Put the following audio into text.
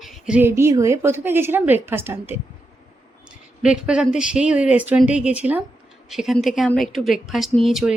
Ready হয়ে প্রথমে গেছিলাম ব্রেকফাস্ট আনতে। সেই ওই রেস্টুরেন্টেই গেছিলাম, সেখান থেকে আমরা একটু ব্রেকফাস্ট নিয়ে চলে।